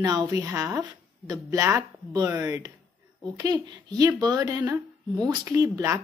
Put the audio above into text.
Now we have the black bird. Okay, ये bird है ना, mostly black.